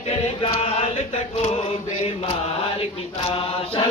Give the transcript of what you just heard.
کیڑھی ڳالھ تیکوں بیمار کیتا۔